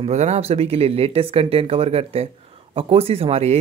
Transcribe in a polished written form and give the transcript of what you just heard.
हम रोजाना आप सभी के लिए latest content cover करते हैं और कोशिश हमारी यही।